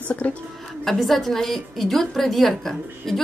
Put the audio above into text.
Закрыть. Обязательно идет проверка.